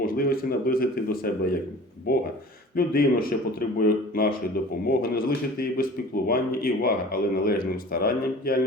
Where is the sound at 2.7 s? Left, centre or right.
Left.